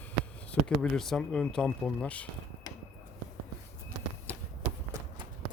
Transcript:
Sökebilirsem ön tamponlar.